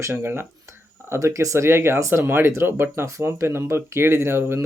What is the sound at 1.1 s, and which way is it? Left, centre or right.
Speech, right.